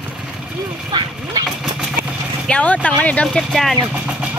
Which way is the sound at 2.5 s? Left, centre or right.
Centre.